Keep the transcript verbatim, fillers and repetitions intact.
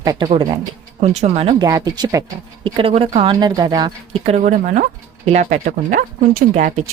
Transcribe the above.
పెట్టకూడదండి, కొంచెం మనం గ్యాప్ ఇచ్చి పెట్టాలి. ఇక్కడ కూడా కార్నర్ కదా, ఇక్కడ కూడా మనం ఇలా పెట్టకుండా కొంచెం గ్యాప్ ఇచ్చి.